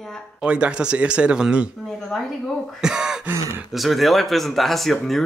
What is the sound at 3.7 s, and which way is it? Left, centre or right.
Speech, centre.